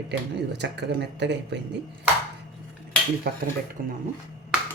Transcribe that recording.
పెట్టాను. ఇదిగో చక్కగా మెత్తగా అయిపోయింది. ఇది పక్కన పెట్టుకుందాము.